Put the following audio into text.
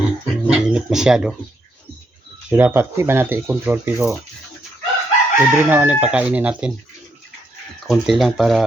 Mainit masyado. So dapat di ba natin i-control, pero every now and then pakainin natin. Konti lang para.